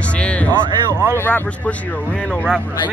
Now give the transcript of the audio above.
Serious. All the rappers pussy though. We ain't no rappers.